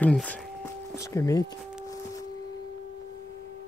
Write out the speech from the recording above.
Скамейки.